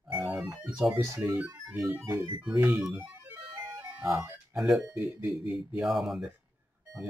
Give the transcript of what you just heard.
It's obviously the green. And look, the arm on the